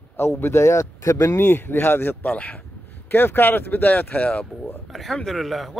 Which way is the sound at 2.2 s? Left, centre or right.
Left.